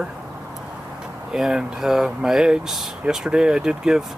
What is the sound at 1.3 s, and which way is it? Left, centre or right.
Speech, centre.